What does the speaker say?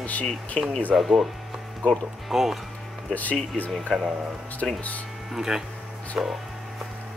Shi, kin is a gold. Gold. Gold. The shi is mean kind of strings. Okay. So.